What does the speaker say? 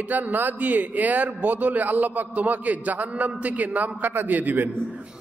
এটা না দিয়ে এর বদলে আল্লাহ পাক তোমাকে জাহান্নাম থেকে নাম কাটা দিয়ে দিবেন।